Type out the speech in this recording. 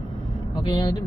Okay,